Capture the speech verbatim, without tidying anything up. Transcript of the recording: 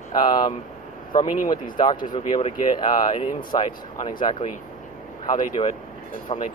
Um, from meeting with these doctors, we'll be able to get uh, an insight on exactly how they do it and from they.